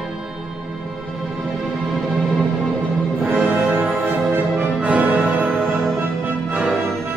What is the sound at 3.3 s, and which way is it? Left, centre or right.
Music, right.